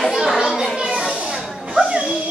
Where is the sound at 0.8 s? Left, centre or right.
Right.